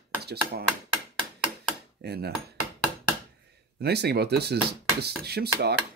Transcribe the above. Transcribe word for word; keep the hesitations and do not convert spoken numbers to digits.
It's just fine. And uh, the nice thing about this is this shim stock.